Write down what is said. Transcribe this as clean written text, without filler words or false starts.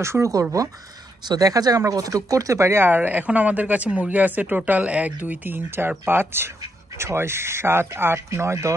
শুরু করব। সো দেখা যাক আমরা কতটুকু করতে পারি। আর এখন আমাদের কাছে মুরগি আছে টোটাল 1 2 3 4 5 6 7 8 9 10।